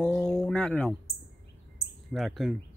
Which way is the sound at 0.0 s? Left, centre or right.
Centre.